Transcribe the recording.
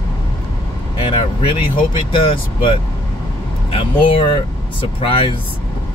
And I really hope it does, but I'm more surprised.